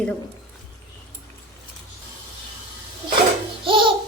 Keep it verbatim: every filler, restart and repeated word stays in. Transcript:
দেবো।